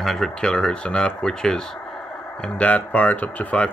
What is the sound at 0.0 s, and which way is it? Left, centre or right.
Speech, centre.